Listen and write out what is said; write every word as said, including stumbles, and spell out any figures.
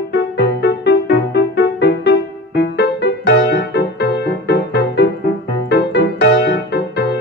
(no speech)